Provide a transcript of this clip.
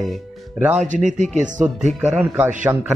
राजनीति के शुद्धिकरण का शंख।